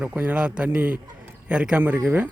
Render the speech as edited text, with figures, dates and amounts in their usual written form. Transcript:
கொஞ்ச நாளாக தண்ணி இறைக்காமல் இருக்குது.